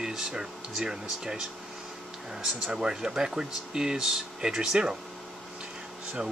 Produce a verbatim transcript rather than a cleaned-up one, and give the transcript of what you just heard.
Is, or zero in this case, uh, since I wired it up backwards, is address zero. So.